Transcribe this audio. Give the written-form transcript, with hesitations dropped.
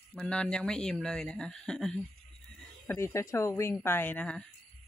เหมือนนอนยังไม่อิ่มเลยนะคะ พอดีเจ้าโชควิ่งไปนะคะ